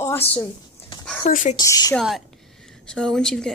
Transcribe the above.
Awesome. Perfect shot. So once you've got